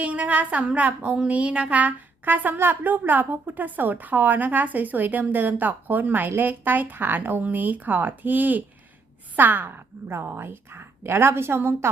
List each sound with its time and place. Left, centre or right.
0.0 s a woman's voice: right